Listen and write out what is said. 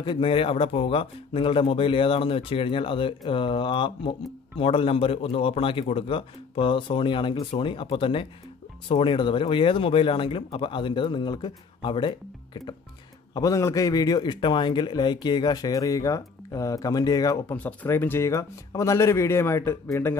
നേരെ അവിടെ പോവുക. നിങ്ങളുടെ മൊബൈൽ ഏതാണെന്ന് വെച്ച് കഴിഞ്ഞാൽ അത് ആ മോഡൽ നമ്പർ ഒന്ന് ഓപ്പണാക്കി കൊടുക്കുക. ഇപ്പോൾ സോണി ആണെങ്കിൽ സോണി, അപ്പോൾ തന്നെ സോണിയുടേത് വരും. അപ്പോൾ ഏത് മൊബൈലാണെങ്കിലും അപ്പോൾ അതിന്റേത് നിങ്ങൾക്ക് അവിടെ കിട്ടും. അപ്പോൾ നിങ്ങൾക്ക് ഈ വീഡിയോ ഇഷ്ടമായെങ്കിൽ ലൈക്ക് ചെയ്യുക, ഷെയർ ചെയ്യുക, കമൻറ്റ് ചെയ്യുക, ഒപ്പം സബ്സ്ക്രൈബും ചെയ്യുക. അപ്പോൾ നല്ലൊരു വീഡിയോയുമായിട്ട് വീണ്ടും.